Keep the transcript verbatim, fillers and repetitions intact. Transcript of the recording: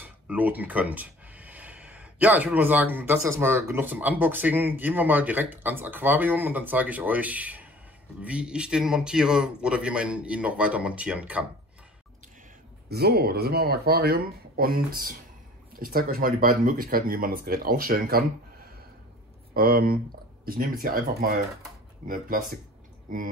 Loten könnt. Ja, ich würde mal sagen, das erstmal genug zum Unboxing. Gehen wir mal direkt ans Aquarium und dann zeige ich euch, wie ich den montiere oder wie man ihn noch weiter montieren kann. So, da sind wir am Aquarium und ich zeige euch mal die beiden Möglichkeiten, wie man das Gerät aufstellen kann. Ähm, ich nehme jetzt hier einfach mal eine Plastik,